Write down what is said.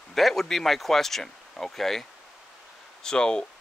That would be my question, okay? So